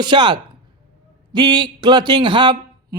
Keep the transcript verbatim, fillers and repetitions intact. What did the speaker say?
પોશાક the clothing hub.